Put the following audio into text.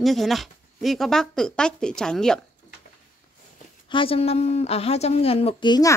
Như thế này, đi các bác tự tách tự trải nghiệm. 200 ngàn một ký nhỉ.